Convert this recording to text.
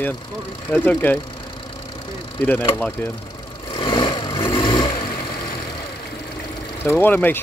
In. That's okay. He doesn't have it locked in. So we want to make